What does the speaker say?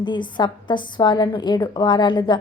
సప్తాశ్వాలను 7 వారాలుగా.